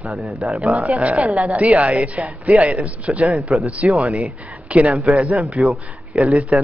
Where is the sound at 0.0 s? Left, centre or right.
Centre.